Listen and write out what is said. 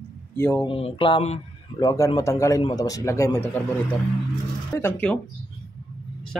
Yung clamp, luwagan mo, tanggalin mo, tapos ilagay mo itong carburetor. Okay, thank you.